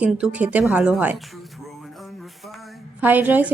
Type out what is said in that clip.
কিন্তু খেতে ভালো হয়। Fried rice.